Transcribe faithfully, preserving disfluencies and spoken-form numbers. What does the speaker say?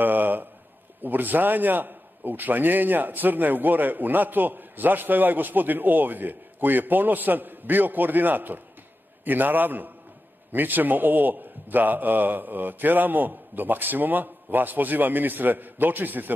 Ubrzanja učlanjenja Crne Gore u NATO, zašto je ovaj gospodin ovdje, koji je ponosan, bio koordinator. I naravno, mi ćemo ovo da tjeramo do maksimuma. Vas pozivam, ministre, da očistite.